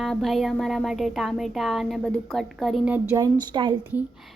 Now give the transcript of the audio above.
આ ભાઈ અમારા માટે ટામેટાં અને બધું કટ કરીને જૈન સ્ટાઇલથી.